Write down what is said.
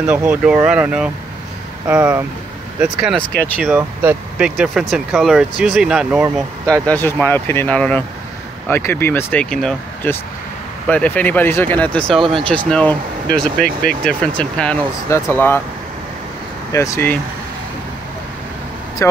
The whole door, I don't know. That's kind of sketchy though, that big difference in color. It's usually not normal. That's just my opinion. I don't know. I could be mistaken though. But if anybody's looking at this element, just know there's a big, big difference in panels. That's a lot. Yeah, see.